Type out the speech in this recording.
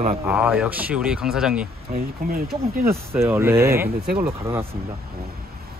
아, 역시 우리 강 사장님. 이 보면 조금 깨졌었어요 원래. 네네. 근데 새 걸로 갈아놨습니다.